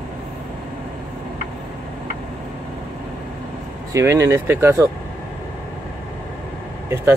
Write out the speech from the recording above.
Si ven, en este caso está